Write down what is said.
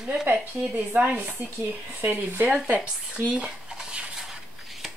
Le papier design ici qui fait les belles tapisseries.